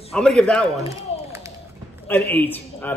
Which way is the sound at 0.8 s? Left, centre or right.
Centre.